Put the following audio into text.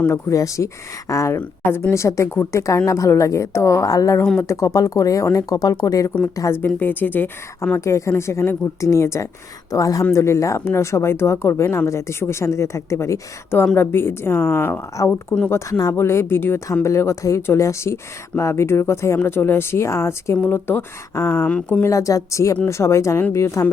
আমরা ঘুরে আসি। আর হাজবেন্ডের সাথে ঘুরতে কার না ভালো লাগে। তো আল্লাহর রহমতে কপাল করে, অনেক কপাল করে এরকম একটা হাজবেন্ড পেয়েছি যে আমাকে এখানে সেখানে ঘুরতে নিয়ে যায়। তো আলহামদুলিল্লাহ, আপনারা সবাই দোয়া করবেন আমরা যাতে সুখে শান্তিতে থাকতে পারি। তো আমরা আউট কোনো কথা না বলে ভিডিও থাম্বনেলের কথাই চলে আসি বা ভিডিওর কথাই আমরা চলে আসি। আজকে মূলত কুমিল্লা যাচ্ছি, আপনারা সবাই জানেন ভিডিও থাম্বনেল।